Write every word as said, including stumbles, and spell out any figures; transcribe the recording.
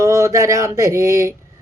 ധരാന്തരേ.